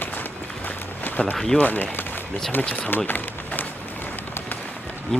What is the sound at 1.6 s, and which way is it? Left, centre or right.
Speech, left.